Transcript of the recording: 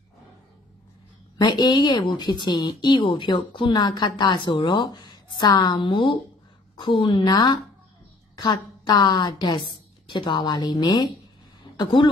မအေးခဲ့ဘူးဖြစ်ချင် ဤကိုဖြုတ် ခုနာခတဆိုတော့ စာမှုခုနာခတဒတ်ဖြစ်သွားပါလိမ့်မယ်။ အခု